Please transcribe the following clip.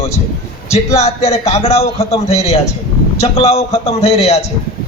છે. જેટલા અત્યારે કાગડાઓ ખતમ થઈ રહ્યા છે, ચકલાઓ ખતમ થઈ રહ્યા છે.